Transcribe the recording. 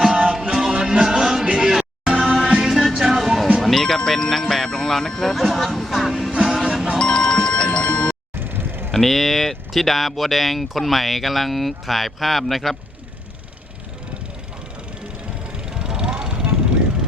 โอ้อันนี้ก็เป็นนางแบบของเรานะครับ อันนี้ธิดาบัวแดงคนใหม่กำลังถ่ายภาพนะครับ